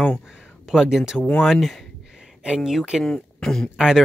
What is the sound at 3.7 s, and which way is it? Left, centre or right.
Speech, centre.